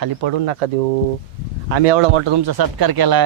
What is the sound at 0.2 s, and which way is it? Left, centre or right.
Speech, right.